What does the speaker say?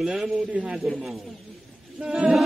Mulamu di hajolmaon.